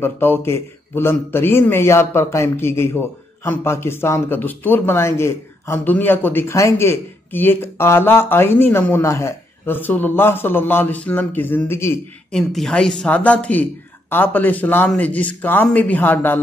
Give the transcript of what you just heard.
बर्ताव के बुलंद तरीन मेयार पर कायम की गई हो। हम पाकिस्तान का दस्तूर बनाएंगे। हम दुनिया को दिखाएंगे कि ये एक आला आईनी नमूना है। रसूलुल्लाह सल्लल्लाहु अलैहि वसल्लम की ज़िंदगी इंतहाई सादा थी। आप अलैहिस्सलाम ने जिस काम में भी हाथ डाला।